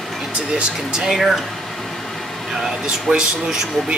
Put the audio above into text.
Into this container. This waste solution will be